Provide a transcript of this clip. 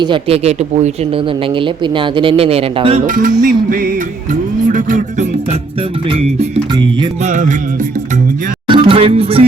ചട്ടിയൊക്കെ ആയിട്ട് പോയിട്ടുണ്ടെന്നുണ്ടെങ്കിൽ പിന്നെ അതിന് തന്നെ നേരം ഉണ്ടാവുള്ളൂ. കുന്നിന്മേൽ കൂടുകൂട്ടും തത്തമ്മേ, നീ എൻ മാവിൽ.